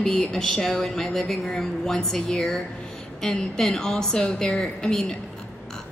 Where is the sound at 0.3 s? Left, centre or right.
Centre.